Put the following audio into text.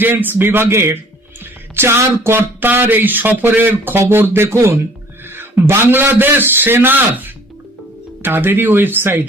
বিভাগের চার কর্তার এই সফরের খবর দেখুন বাংলাদেশ সেনার তাদেরই ওয়েবসাইট।